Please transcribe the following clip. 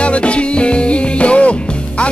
Reality, oh.